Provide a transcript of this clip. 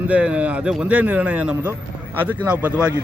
ಅದೇ ಒಂದೇ ನಿರ್ಣಯ ನಮ್ಮದು, ಅದಕ್ಕೆ ನಾವು ಬದ್ಧವಾಗಿದ್ದೀವಿ.